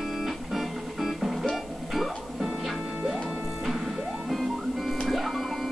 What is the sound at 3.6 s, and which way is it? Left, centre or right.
Music, centre.